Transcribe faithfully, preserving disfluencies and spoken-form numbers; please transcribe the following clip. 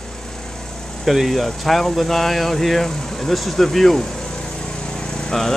Got a uh, tile lanai out here, and this is the view. Uh,